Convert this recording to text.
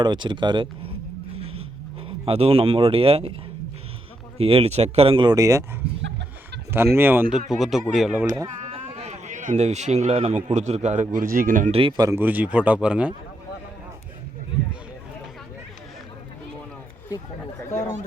வச்சுருக்காரு. அதுவும் நம்மளுடைய 7 சக்கரங்களுடைய தன்மையை வந்து புகுத்தக்கூடிய அளவில் இந்த விஷயங்களை நம்ம கொடுத்துருக்காரு. குருஜிக்கு நன்றி. பாருங்கள், குருஜி போட்டால் பாருங்கள்.